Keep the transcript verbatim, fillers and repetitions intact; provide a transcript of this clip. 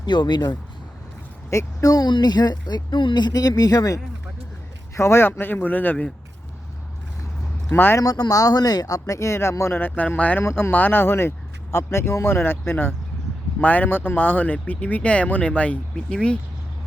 কি অভিনয়, একটু উনিশ একটু উনিশ থেকে বিশ হবে, সবাই আপনাকে ভুলে যাবে। মায়ের মতো মা হলে আপনাকে এরা মনে রাখবে, আর মায়ের মতো মা না হলে আপনাকেও মনে রাখবে না। মায়ের মতো মা হলে পৃথিবীটা এমনই ভাই, পৃথিবী।